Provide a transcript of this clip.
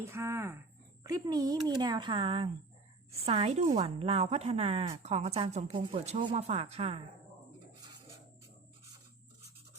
ค่ะ คลิปนี้มีแนวทาง สายด่วนลาวพัฒนาของอาจารย์สมพงษ์เปิดโชคมาฝากค่ะ